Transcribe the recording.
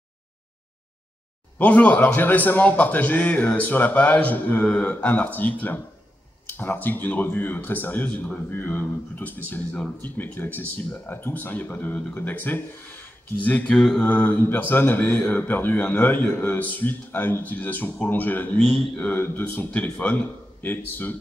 Bonjour, alors j'ai récemment partagé sur la page un article d'une revue très sérieuse, d'une revue plutôt spécialisée dans l'optique, mais qui est accessible à tous, hein, il n'y a pas de code d'accès, qui disait que une personne avait perdu un œil suite à une utilisation prolongée la nuit de son téléphone, et ce